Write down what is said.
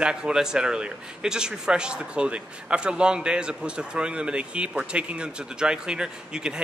Exactly what I said earlier. It just refreshes the clothing. After a long day, as opposed to throwing them in a heap or taking them to the dry cleaner, you can